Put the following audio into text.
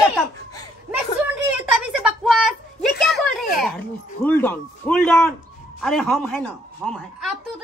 मैं सुन रही हूँ तभी से बकवास, ये क्या बोल रही है? Cool down, cool down. अरे हम है ना, हम है। आप तो।